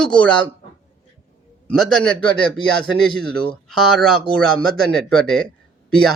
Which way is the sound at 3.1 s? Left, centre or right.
Right.